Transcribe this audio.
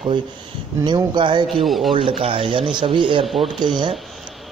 कोई न्यू का है कि वो ओल्ड का है, यानी सभी एयरपोर्ट के ही हैं।